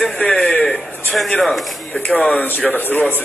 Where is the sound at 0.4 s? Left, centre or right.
Centre.